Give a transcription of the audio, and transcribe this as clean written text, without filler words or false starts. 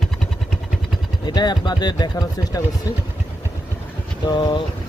এটাই আপনাদের দেখানোর চেষ্টা করছি। তো।